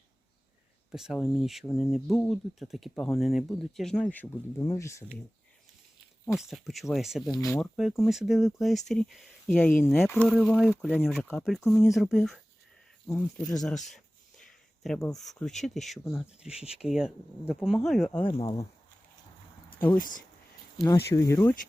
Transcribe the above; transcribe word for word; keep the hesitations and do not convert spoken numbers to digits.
Писали мені, що вони не будуть, та такі пагони не будуть. Я ж знаю, що будуть, бо ми вже садили. Ось так почуває себе морква, яку ми садили в клейстері. Я її не прориваю, Коляня вже капельку мені зробив. Ось уже зараз треба включити, щоб вона тут трішечки, я допомагаю, але мало. А ось наші огірочки.